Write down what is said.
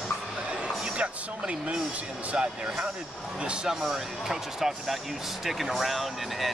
You've got so many moves inside there. How did the summer, coaches talked about you sticking around and